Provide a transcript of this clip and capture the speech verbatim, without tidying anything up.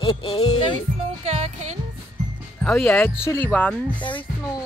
Very small gherkins. Oh yeah, chilli ones. Very small.